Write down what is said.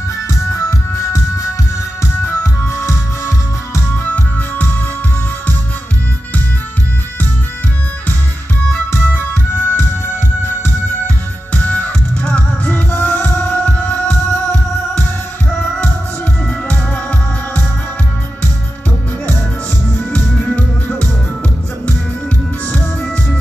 가지마 가지마 동네줄로도 못 잡는 청춘.